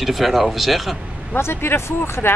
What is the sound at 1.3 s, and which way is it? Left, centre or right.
Speech, left.